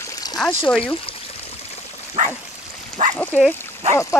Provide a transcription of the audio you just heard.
I'll show you. Okay.